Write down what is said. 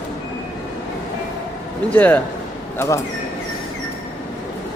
민재, 나가.